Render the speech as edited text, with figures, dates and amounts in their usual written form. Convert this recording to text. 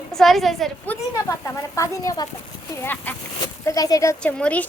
Sorry sorry sorry, পুদিনা পাতা, মানে পাদিনা পাতা। তো গাইস, এটা হচ্ছে মরিচ।